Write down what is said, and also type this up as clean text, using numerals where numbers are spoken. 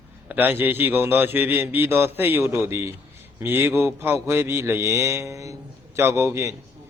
အတန်ရှည်ရှိကုန်သော ရွှေဖြင့်ပြီးသော စိတ်ရုပ်တို့သည် မြေကိုဖောက်ခွဲပြီးလျင် ကြောက်ကုန်းဖြင့်။